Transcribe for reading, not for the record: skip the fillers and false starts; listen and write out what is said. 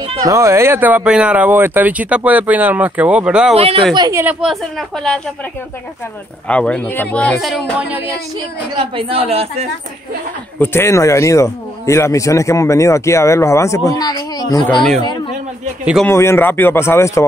No, ella te va a peinar a vos. Esta bichita puede peinar más que vos, ¿verdad? Bueno, pues yo le puedo hacer una cola alta para que no tenga calor. Ah, bueno, tal vez. Le puedo hacer un moño bien chic. Un gran peinado le va a hacer. Usted no haya venido. Y las misiones que hemos venido aquí a ver los avances, pues. Nunca ha venido. Y como bien rápido ha pasado esto.